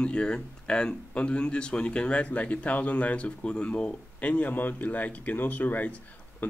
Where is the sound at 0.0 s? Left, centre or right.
Left.